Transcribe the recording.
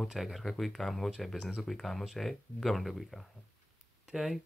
चाहे घर का कोई काम हो, चाहे बिजनेस का कोई काम हो, चाहे गवर्नमेंट का कोई काम हो, चाहे।